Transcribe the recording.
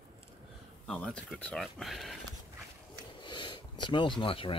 Oh, that's a good sight. It smells nice around.